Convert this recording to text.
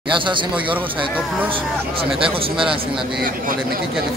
Γεια σας, είμαι ο Γιώργος Αετόπουλος. Συμμετέχω σήμερα στην αντιπολεμική και